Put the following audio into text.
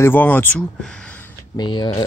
Allez voir en dessous. Mais